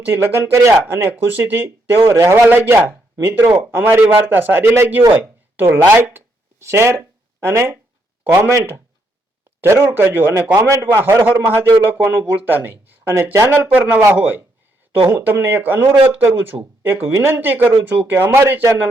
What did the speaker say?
લગ્ન કર્યા અને ખુશીથી તેઓ રહેવા લાગ્યા. મિત્રો, અમારી વાર્તા સારી લાગી હોય તો લાઈક, શેર અને કોમેન્ટ જરૂર કરજો અને કોમેન્ટમાં હર હર મહાદેવ લખવાનું ભૂલતા નહીં. અને ચેનલ પર નવા હોય તો હું તમને એક અનુરોધ કરું છું, એક વિનંતી કરું છું કે અમારી ચેનલ.